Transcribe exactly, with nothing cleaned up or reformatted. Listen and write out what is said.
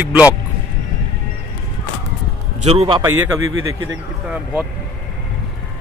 Block. जरूर आप आइए कभी भी, देखिए देखिए कितना बहुत।